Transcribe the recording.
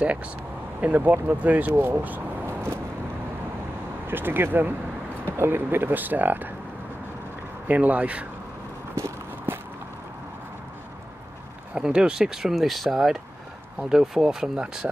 In the bottom of these holes, just to give them a little bit of a start in life. I can do 6 from this side, I'll do 4 from that side.